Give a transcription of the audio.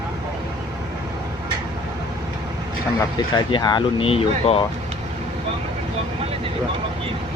สำหรับที่ใครที่หารุ่นนี้อยู่ก็